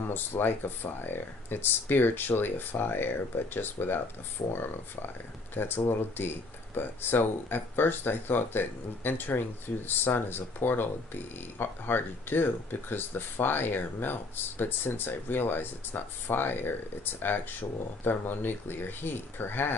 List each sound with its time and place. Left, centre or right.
0.1 s speech: left